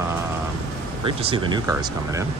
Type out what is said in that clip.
Great to see the new cars coming in.